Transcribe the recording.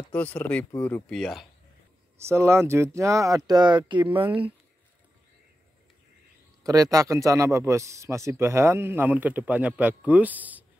Rp100.000. Selanjutnya ada Kimeng kereta kencana Pak Bos, masih bahan namun kedepannya bagus.